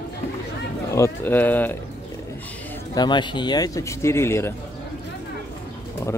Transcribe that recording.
Вот домашние яйца 4 лиры.